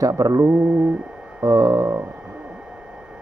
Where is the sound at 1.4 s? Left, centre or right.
Right.